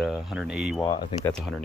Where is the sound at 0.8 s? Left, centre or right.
Centre.